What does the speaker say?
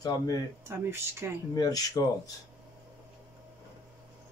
Ta mi Ta mi fshkej. Mirë shkot.